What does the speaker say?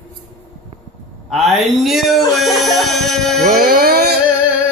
I knew it! What?